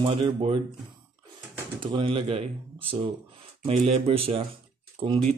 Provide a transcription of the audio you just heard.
Motherboard, dito ko na nilagay. So, may lever siya. Kung dito